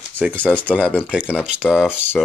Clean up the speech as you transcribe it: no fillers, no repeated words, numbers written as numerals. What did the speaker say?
So like I said, I still have been picking up stuff. So.